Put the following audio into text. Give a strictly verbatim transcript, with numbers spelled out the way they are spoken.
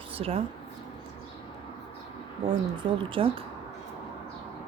Sıra boynumuz olacak.